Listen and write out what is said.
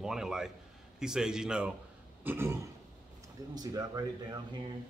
Want in life. He says, you know, let me see, did I write it down here?